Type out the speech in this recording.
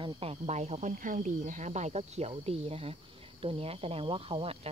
แตกใบเขาค่อนข้างดีนะคะ ใบก็เขียวดีนะคะ ตัวนี้แสดงว่าเขาอ่ะจะ